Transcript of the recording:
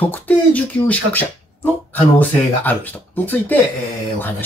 特定受給資格者の可能性がある人について、お話